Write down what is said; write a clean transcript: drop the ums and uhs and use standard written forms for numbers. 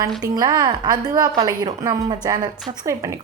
வந்துட்டிங்களா? அதுவாக பழகிரும். நம்ம channel subscribe பண்ணிக்கோ.